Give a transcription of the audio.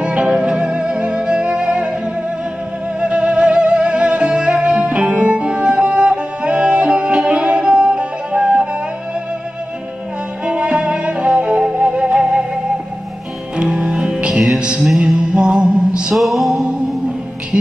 Kiss me once, oh, kiss.